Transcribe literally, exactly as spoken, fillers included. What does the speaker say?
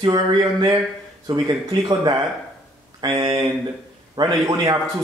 Theory on there. So we can click on that, and right now you only have two.